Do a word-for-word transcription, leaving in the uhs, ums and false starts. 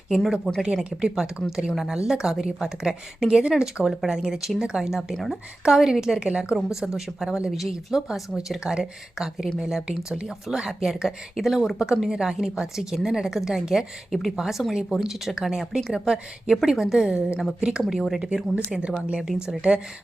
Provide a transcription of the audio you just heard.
என்னோட பொண்டாட்டி எனக்கு எப்படி பார்த்துக்கணும்னு தெரியும், நான் நல்ல காவேரியை பார்த்துக்கிறேன், நீங்கள் எது நினச்சி கவலைப்படாதீங்க, இது சின்ன காயம் தான் அப்படின்னா காவேரி வீட்டில் இருக்க எல்லாருக்கும் ரொம்ப சந்தோஷம். பரவாயில்ல விஜய் இவ்வளோ பாசம் வச்சிருக்காரு காவேரி மேலே அப்படின்னு சொல்லி அவ்வளோ ஹாப்பியாக இருக்கு. இதெல்லாம் ஒரு பக்கம் நின்று ராகினி பார்த்துட்டு என்ன நடக்குதுடா இங்கே, இப்படி பாசமொழியை பொறிஞ்சிட்டு இருக்கானே அப்படிங்கிறப்ப எப்படி வந்து நம்ம பிரிக்க முடியும், ரெண்டு பேரும் ஒன்று சேர்ந்துருவாங்களே அப்படின்னு சொல்லிட்டு.